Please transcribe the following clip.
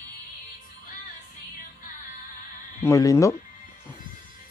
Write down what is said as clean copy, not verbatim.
Muy lindo.